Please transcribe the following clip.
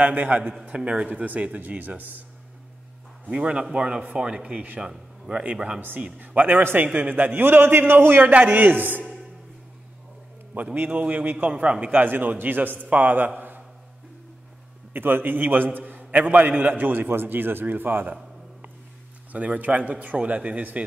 Time they had the temerity to say to Jesus, we were not born of fornication, we are Abraham's seed. What they were saying to him is that you don't even know who your daddy is. But we know where we come from because, you know, Jesus' father, everybody knew that Joseph wasn't Jesus' real father. So they were trying to throw that in his face.